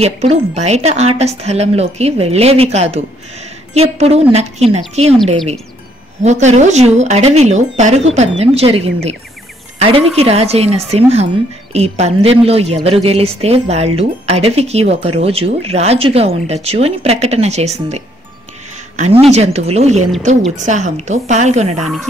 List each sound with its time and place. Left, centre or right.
0.0 s a woman's voice: right
6.2 s a woman's voice: right
19.2 s a woman's voice: right